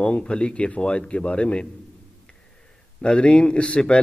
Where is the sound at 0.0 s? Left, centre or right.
Left.